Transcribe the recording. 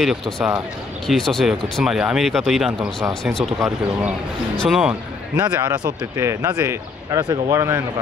力とさキリスト勢力、つまりアメリカとイランとのさ戦争とかあるけども、そのなぜ争ってて、なぜ争いが終わらないのか。